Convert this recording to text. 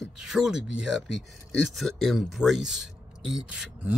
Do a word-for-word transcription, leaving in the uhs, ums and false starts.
Truly be happy is to embrace each